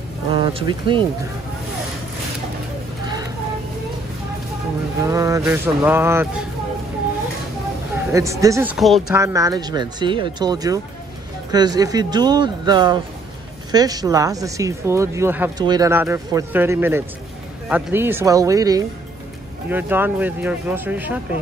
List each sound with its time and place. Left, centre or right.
0.3 s speech: centre
5.0 s speech: centre
8.1 s speech: centre